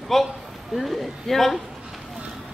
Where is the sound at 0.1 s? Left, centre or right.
Centre.